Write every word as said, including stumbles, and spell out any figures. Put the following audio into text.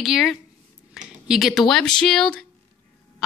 Figure. You get the web shield.